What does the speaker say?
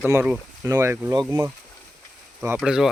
તમારું નવા એક વ્લોગમાં. તો આપણે જો.